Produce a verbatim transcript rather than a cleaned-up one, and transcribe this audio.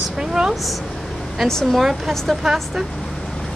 Spring rolls and some more pesto pasta.